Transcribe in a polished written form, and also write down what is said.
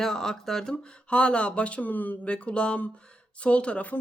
Aktardım. Hala başımın ve kulağım sol tarafım.